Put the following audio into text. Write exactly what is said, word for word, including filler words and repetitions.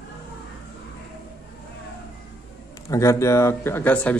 Agar dia agar saya